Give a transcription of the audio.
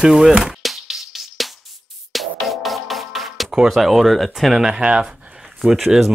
To it. Of course, I ordered a 10.5, which is